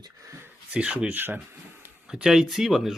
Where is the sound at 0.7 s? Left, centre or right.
Right.